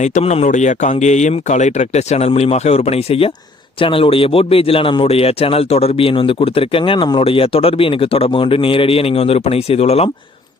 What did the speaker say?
அனைத்தும் நம்மளுடைய காங்கேயம் காலை டிராக்டர்ஸ் சேனல் மூலியமாக விற்பனை செய்ய சேனலுடைய போர்ட் பேஜில் நம்மளுடைய சேனல் தொடர்பு எண் வந்து கொடுத்துருக்கேங்க. நம்மளுடைய தொடர்பு எனக்கு தொடர்பு கொண்டு நேரடியாக நீங்கள் வந்து விற்பனை செய்து கொள்ளலாம்.